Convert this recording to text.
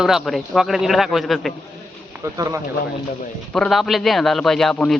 Photographer आहे, वाकडे तिकडे दाखवायचं कसं ते. खतरनाक आहे. परत आपल्याच ध्यानात आलं पाहिजे आपण.